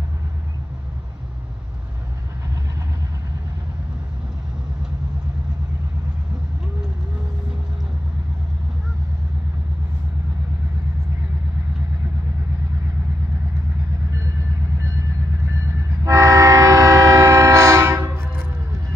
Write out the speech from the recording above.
(no speech)